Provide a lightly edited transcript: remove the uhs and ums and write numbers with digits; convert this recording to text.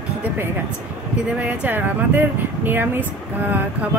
খিদে পেয়ে গেছে, খিদে পেয়ে গেছে। আর আমাদের নিরামিষ খাবার।